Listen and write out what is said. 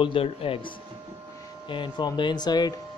The eggs, and from the inside.